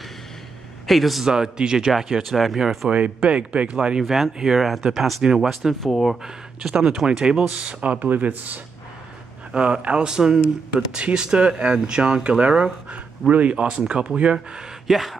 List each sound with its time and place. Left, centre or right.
0.8 s speech: centre
1.2 s speech: centre
2.9 s speech: right
4.0 s speech: centre
6.2 s speech: centre
7.6 s speech: right
9.5 s speech: right
14.9 s speech: centre